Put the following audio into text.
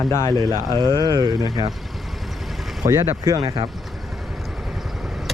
ได้เลยล่ะ เออนะครับ ขออนุญาตดับเครื่องนะครับ